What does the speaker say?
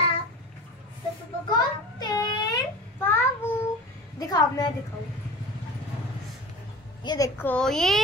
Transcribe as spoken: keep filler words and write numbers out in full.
बाबू दिखाओ, मैं दिखाऊं। ये देखो, ये।